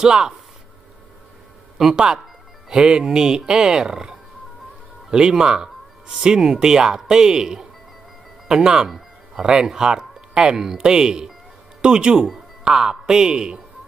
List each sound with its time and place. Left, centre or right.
0.0 s speech: centre
1.8 s speech: centre